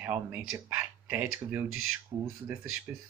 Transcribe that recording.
Realmente é patético ver o discurso dessas pessoas.